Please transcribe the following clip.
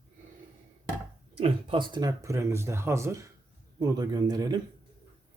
Evet, pastinak püremiz de hazır. Bunu da gönderelim.